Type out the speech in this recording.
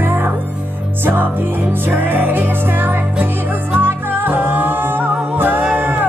Talking trash, now it feels like the whole world.